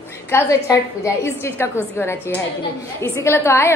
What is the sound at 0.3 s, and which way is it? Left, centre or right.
A woman's voice, centre.